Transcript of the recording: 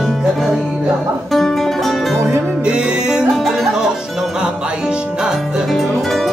Brincadeira, entre nós não há mais nada.